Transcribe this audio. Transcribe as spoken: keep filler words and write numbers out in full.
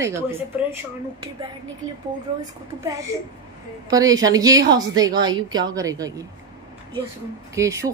तो ऐसे परेशान होके बैठने के लिए बोल रहा हूँ इसको, तू बैठ। परेशान ये हंस देगा आयु, क्या करेगा ये? Yes room. Keshu.